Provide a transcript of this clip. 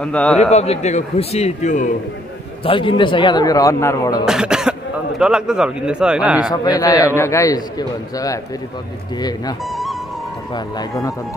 अन्त Republic deco खुसी त्यो झल्किँदैछ क्या त मेरो अनुहारबाट। अन्त डरलाग्दो झल्किँदैछ होइन। अनि सबैलाई होइन गाइस, के भन्छ, happy Republic day होइन, तपाईँहरूलाई गणतन्त्र।